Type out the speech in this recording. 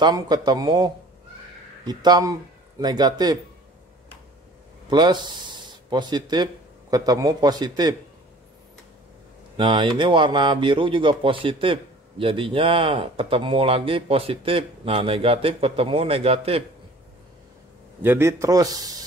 Hitam ketemu hitam negatif, plus positif ketemu positif. Nah, ini warna biru juga positif, jadinya ketemu lagi positif. Nah, negatif ketemu negatif. Jadi terus.